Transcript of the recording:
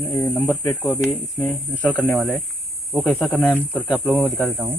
Number plate को अभी इसमें इंस्टॉल करने वाले हैं। वो कैसा करना है हम करके आप लोगों को दिखा देता हूँ।